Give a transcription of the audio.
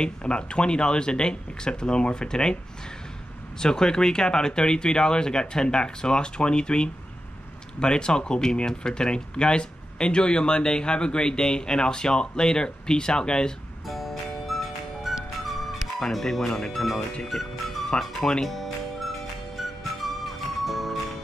About $20 a day, except a little more for today. So quick recap, out of $33, I got 10 back. So lost 23, but it's all cool bean, man, for today. Guys, enjoy your Monday. Have a great day, and I'll see y'all later. Peace out, guys. Find a big win on a $10 ticket. Flat 20.